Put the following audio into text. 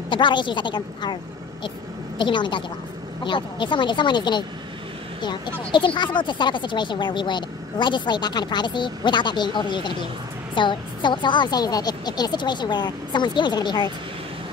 The broader issues, I think, are if the human element does get lost. You know, if someone is going to, you know, it's impossible to set up a situation where we would legislate that kind of privacy without that being overused and abused. So all I'm saying is that if in a situation where someone's feelings are going to be hurt,